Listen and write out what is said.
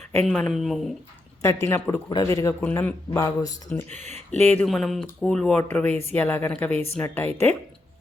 And మనము తట్టినప్పుడు కూడా విరగకుండా బాగా వస్తుంది. లేదు మనం కూల్ వాటర్ వేసి అలా కనుక వేసినట్టయితే.